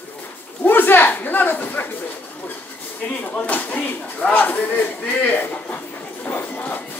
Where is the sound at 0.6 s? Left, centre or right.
Left.